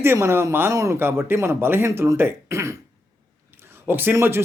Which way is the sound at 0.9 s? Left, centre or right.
Right.